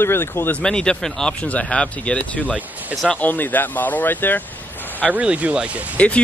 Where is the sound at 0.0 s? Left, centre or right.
Left.